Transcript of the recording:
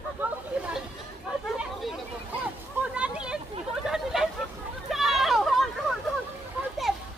Go, Kira. Hold on, Lindsay. Hold on, Lindsay. Go! Hold, hold, hold. Hold them.